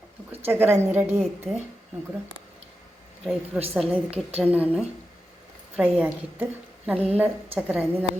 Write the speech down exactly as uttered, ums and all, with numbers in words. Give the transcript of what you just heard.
ಚಕ್ರಂಜಿ ready ಆಯ್ತು. ನೋಕ್ರು, dry fruits ಎಲ್ಲ ಇದಕ್ಕೆ ಇಟ್ಟರೆ ನಾನು ಫ್ರೈ ಹಾಕಿಟ್ಟು നല്ല ಚಕ್ರಂಜಿ നല്ല.